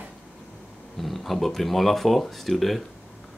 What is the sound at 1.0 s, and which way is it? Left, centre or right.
Speech, centre.